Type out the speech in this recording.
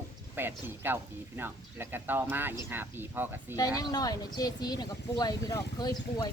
8 ปี 9 ปีพี่น้อง แล้วก็ต่อมาอีก 5 ปีพ่อก็เสีย แต่ยังน้อยเนี่ยเจซีเนี่ยก็ป่วยพี่น้องเคยป่วย